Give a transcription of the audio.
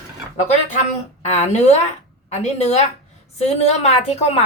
เราก็จะทำเนื้อ อันนี้เนื้อซื้อเนื้อมาที่เขาหมัก